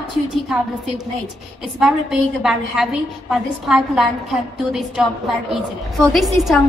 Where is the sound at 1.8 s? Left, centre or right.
Centre.